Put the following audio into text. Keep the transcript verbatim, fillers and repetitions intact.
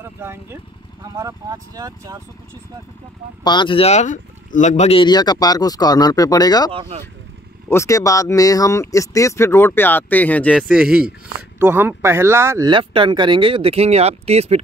तरफ जाएंगे हमारा पाँच हज़ार चार सौ कुछ स्क्वायर फीट का पार्क। पाँच हज़ार लगभग एरिया का पार्क उस कॉर्नर पे पड़ेगा। कॉर्नर पे। उसके बाद में हम इस तीस फीट रोड पे आते हैं जैसे ही, तो हम पहला लेफ़्ट टर्न करेंगे, जो देखेंगे आप तीस फीट।